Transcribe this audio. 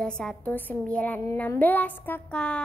31916 kakak.